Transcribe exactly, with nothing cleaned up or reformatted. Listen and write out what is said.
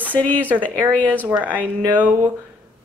Cities or the areas where I know